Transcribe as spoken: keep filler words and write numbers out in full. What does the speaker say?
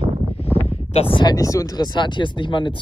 Das ist halt nicht so interessant. Hier ist nicht mal eine